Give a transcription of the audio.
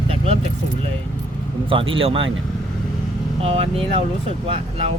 จากเริ่มจากศูนย์เลย ผมสอนพี่เร็วมากเนี่ย พอวันนี้เรารู้สึกว่าเรา